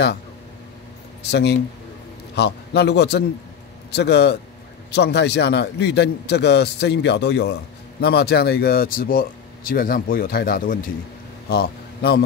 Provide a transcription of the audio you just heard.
声音。好，那如果真这个状态下呢，绿灯这个声音表都有了，那么这样的一个直播基本上不会有太大的问题。好，那我们。